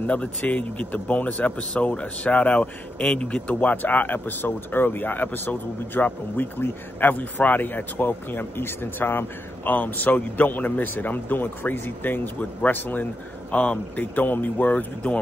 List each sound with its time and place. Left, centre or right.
0.0 s speech: left
9.7 s speech: left